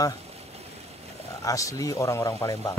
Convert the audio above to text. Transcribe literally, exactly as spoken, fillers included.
Asli orang-orang Palembang.